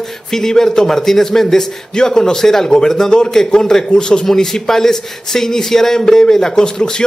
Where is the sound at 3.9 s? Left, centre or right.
Left.